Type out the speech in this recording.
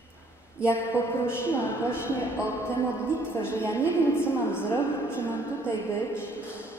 Jak poprosiłam właśnie o tę modlitwę, że ja nie wiem, co mam zrobić, czy mam tutaj być,